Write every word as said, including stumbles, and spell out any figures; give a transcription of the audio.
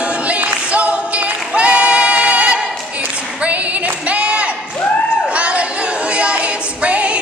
Soaking wet. It's raining man. Hallelujah, it's raining.